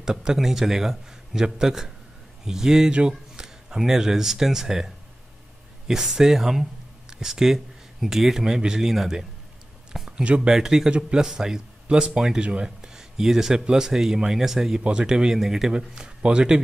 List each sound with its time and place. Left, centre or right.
0.0 s a man's voice: centre
9.9 s a sound: centre
10.2 s speech: right
10.5 s a man's voice: centre
14.8 s a man's voice: centre